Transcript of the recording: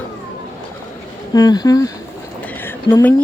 Угу. Ну мені.